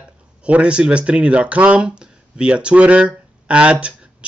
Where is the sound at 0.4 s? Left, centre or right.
Right.